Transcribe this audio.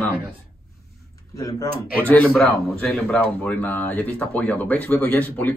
Jaylen Brown. Ο Jaylen Brown. Ο Jaylen Brown μπορεί να. Γιατί έχει τα πόδια να τον παίξει. Βέβαια ο Γιάννης είναι πολύ.